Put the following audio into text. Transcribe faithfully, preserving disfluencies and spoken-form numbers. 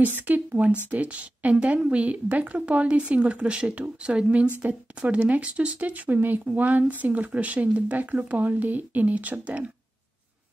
We skip one stitch and then we back loop only single crochet two. So it means that for the next two stitch we make one single crochet in the back loop only in each of them.